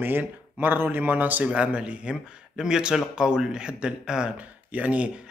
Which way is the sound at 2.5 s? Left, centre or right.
Centre.